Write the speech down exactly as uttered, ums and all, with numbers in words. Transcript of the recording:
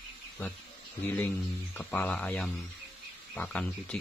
Buat giling kepala ayam pakan kucing.